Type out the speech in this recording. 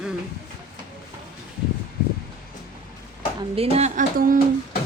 Ambi na atong.